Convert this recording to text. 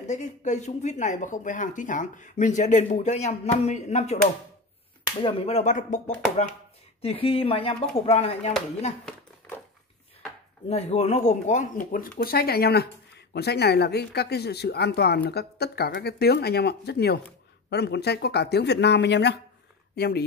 Thấy cái cây súng vít này mà không phải hàng chính hãng, mình sẽ đền bù cho anh em 5 triệu đồng. Bây giờ mình bắt đầu bóc hộp ra. Thì khi mà anh em bóc hộp ra này, anh em để ý này. Này, nó gồm có một cuốn sách này anh em này. Cuốn sách này là các cái sự an toàn, là tất cả các cái tiếng anh em ạ, rất nhiều. Đó là một cuốn sách có cả tiếng Việt Nam anh em nhé. Anh em để ý.